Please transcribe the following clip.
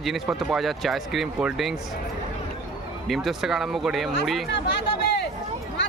জিনিসপত্র পাওয়া যাচ্ছে, ice cream, cold drinks, ডিম টোস্ট থেকে আরম্ভ করে মুড়ি।